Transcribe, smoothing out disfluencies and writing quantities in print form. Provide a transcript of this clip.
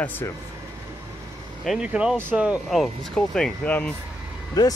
Massive. And you can also, oh, this cool thing. This